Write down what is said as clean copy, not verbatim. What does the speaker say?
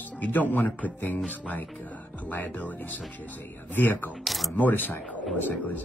You don't want to put things like a liability such as a vehicle or a motorcycle. Motorcycle is